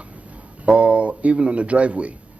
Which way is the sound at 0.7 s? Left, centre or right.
Right.